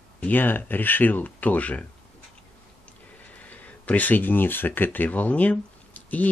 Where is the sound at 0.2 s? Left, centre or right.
Left.